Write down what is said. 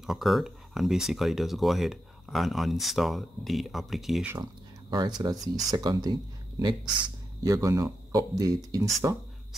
Occurred, and basically just go ahead and uninstall the application. All right, so that's the second thing. Next, you're gonna update Insta.